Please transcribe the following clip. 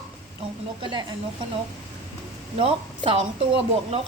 เอานกก็ได้อ่ะนกก็นก นกสองตัวบวกนก